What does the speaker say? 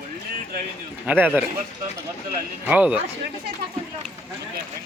ಅದೇ ಅದೇ ರೀ, ಹೌದು.